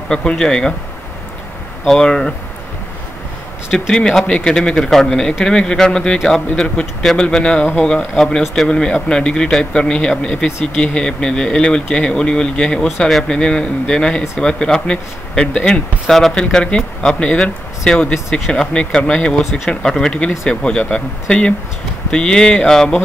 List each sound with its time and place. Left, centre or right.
0.1 s a man's voice: centre
1.9 s a man's voice: centre
3.9 s a man's voice: centre